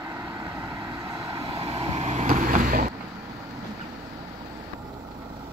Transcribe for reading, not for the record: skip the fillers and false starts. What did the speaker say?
(no speech)